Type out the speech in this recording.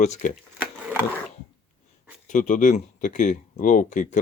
Заводське. От. Тут один такий ловкий.